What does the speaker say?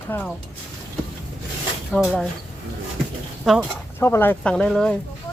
ข้าว เอาอะไร เอาชอบอะไรสั่งได้เลย